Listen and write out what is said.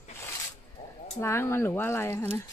ล้างมันหรือว่าอะไรคะนะ